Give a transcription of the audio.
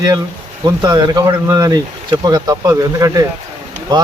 కొంత వెనుకబడి ఉన్నదని చెప్పక తప్పదు. ఎందుకంటే.